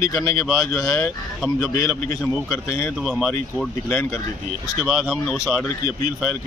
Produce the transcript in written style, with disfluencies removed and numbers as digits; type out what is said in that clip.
करने के बाद जो है हम जब bell application move करते हैं तो वो हमारी कोर्ट डिक्लाइन कर देती है। उसके बाद हम उस आर्डर की अपील फाइल।